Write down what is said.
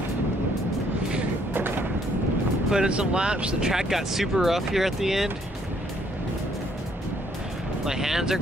Put in some laps. The track got super rough here at the end. My hands are